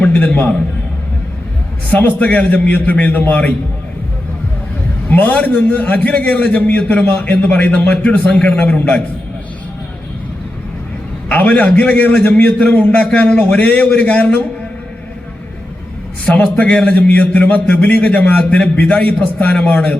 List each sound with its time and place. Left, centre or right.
0.0 s a man's voice: left
1.9 s a man's voice: left
5.1 s a man's voice: left
11.3 s a man's voice: left
16.2 s a man's voice: left